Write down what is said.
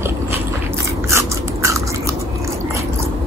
(no speech)